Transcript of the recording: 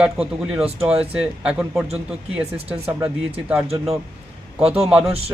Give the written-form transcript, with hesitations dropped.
কতগুলি নষ্ট হয়েছে, এখন পর্যন্ত কি অ্যাসিস্ট্যান্স আমরা দিয়েছি, তার জন্য কত মানুষ।